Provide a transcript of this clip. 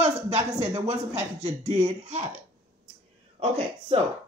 Like I said, there was a package that did have it. Okay, so.